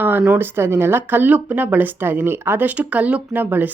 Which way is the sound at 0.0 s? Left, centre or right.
Right.